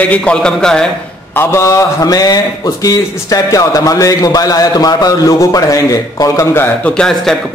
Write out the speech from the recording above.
कि क्वालकॉम का है। अब हमें उसकी स्टेप क्या होता है? मान लो एक मोबाइल आया तुम्हारे पास, लोगो पर हैंग है, क्वालकॉम का है, तो क्या स्टेप?